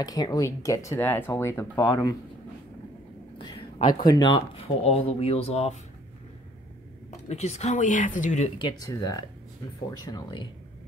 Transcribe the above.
I can't really get to that. It's all the way at the bottom. I could not pull all the wheels off, which is kind of what you have to do to get to that, unfortunately.